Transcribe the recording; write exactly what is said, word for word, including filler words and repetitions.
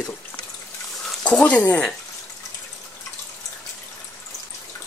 ここでね。